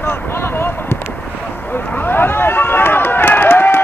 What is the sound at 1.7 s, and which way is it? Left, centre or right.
Run, left.